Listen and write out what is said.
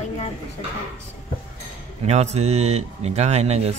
应该不是太咸。你要吃？你刚才那个。